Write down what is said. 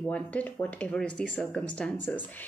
Want it, whatever is the circumstances.